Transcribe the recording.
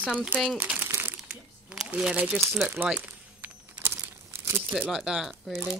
Something. Yeah, they just look like that, really.